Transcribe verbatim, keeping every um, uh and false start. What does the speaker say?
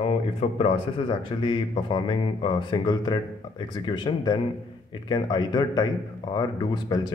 Now, if a process is actually performing a single thread execution, then it can either type or do spell check.